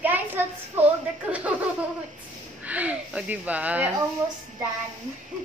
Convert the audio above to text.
Guys, let's fold the clothes. O, diba? We're almost done.